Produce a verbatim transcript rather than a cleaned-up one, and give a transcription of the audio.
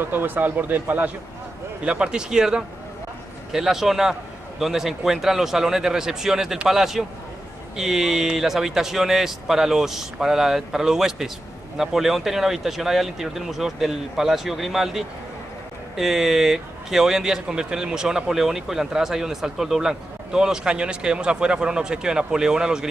Todo estaba al borde del palacio. Y la parte izquierda, que es la zona donde se encuentran los salones de recepciones del palacio y las habitaciones para los, para la, para los huéspedes. Napoleón tenía una habitación ahí al interior del museo del Palacio Grimaldi, eh, que hoy en día se convirtió en el Museo Napoleónico, y la entrada es ahí donde está el toldo blanco. Todos los cañones que vemos afuera fueron obsequio de Napoleón a los